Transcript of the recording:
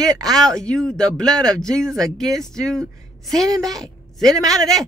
Get out, you, the blood of Jesus against you. Send him back. Send him out of there.